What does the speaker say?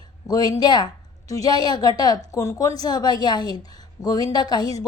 गोविंद्या, तुझ्या या गटात कोण कोण सहभागी आहेत? गोविंदा काहीच.